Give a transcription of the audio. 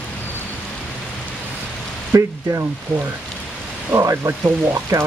Big downpour. Oh, I'd like to walk out.